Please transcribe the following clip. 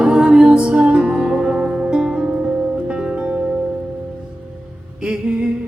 하며 살고.